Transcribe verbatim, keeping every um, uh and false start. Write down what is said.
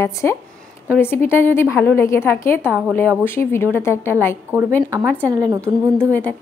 গেছে। তো রেসিপিটা যদি ভালো লেগে থাকে তাহলে অবশ্যই ভিডিওটাতে একটা লাইক করবেন। আমার চ্যানেলে নতুন বন্ধু হয়ে থাকলে।